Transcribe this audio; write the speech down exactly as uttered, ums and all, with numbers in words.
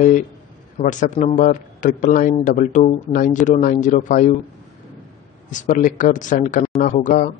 WhatsApp number triple nine double two nine zero nine zero five इस पर लिखकर send करना होगा।